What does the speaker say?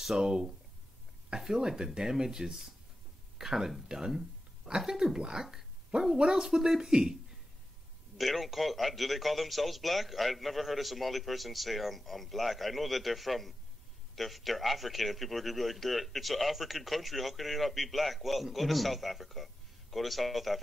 So I feel like the damage is kind of done. I think they're black. What else would they be? They don't call. Do they call themselves black? I've never heard a Somali person say I'm black. I know that they're African, and people are gonna be like, it's an African country. How can they not be black? Well, go to South Africa. Go to South Africa.